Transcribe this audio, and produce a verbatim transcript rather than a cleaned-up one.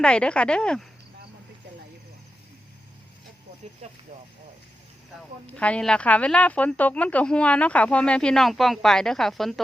ได้เด้อค่ะเด้อ ค่ะนี่ล่ะค่ะ เวลาฝนตกมันก็หัวเนาะค่ะพ่อแม่พี่น้องป้องไปเด้อค่ะฝนตก